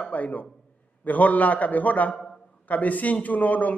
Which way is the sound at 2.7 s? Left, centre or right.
Left.